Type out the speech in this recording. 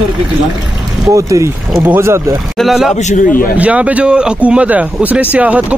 वो तेरी, वो बहुत ज़्यादा है। लाला, अभी शुरू हुई है। यहाँ पे जो हुकूमत है उसने सियाहत को।